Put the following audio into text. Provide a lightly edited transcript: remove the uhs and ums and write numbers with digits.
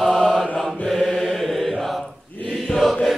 Arrambera, y yo te